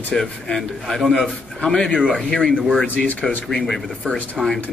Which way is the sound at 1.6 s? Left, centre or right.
Left.